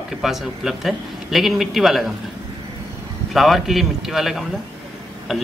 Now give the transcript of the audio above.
आपके पास उपलब्ध है, लेकिन मिट्टी वाला गमला, फ्लावर के लिए मिट्टी वाला गमला। और।